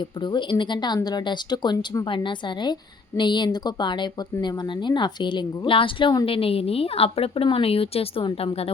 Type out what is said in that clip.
ఎప్పుడు, ఎందుకంటే అందులో డస్ట్ కొంచెం పడినా సరే నెయ్యి ఎందుకో పాడైపోతుందేమోనని నా ఫీలింగు. లాస్ట్లో ఉండే నెయ్యిని అప్పుడప్పుడు మనం యూజ్ చేస్తూ ఉంటాం కదా.